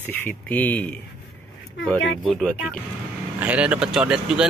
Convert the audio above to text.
CVT 2023. Akhirnya dapat codet juga.